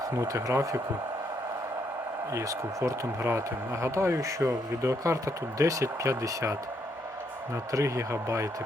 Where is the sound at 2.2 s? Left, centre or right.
Right.